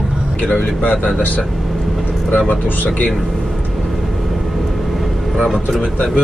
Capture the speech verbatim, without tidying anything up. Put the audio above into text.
Henkilö ylipäätään tässä Raamatussakin. Raamattu nimittäin.